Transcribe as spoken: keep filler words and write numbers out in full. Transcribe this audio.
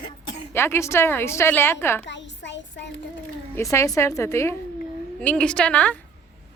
ಯಾಕೆ ಇಷ್ಟ ಇಷ್ಟ ಇಲ್ಲ? ಯಾಕ? ಇಸ ಇಸ ಇರ್ತೈತಿ. ನಿಂಗೆ ಇಷ್ಟನಾ?